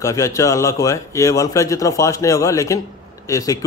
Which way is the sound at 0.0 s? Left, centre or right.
Centre.